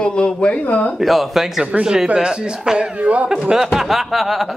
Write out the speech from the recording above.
A little weight on. Oh, thanks. I appreciate that. She's fatting you up a little bit.